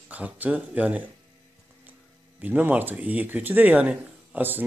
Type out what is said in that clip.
Kalktı yani, bilmem artık iyi kötü de yani aslında.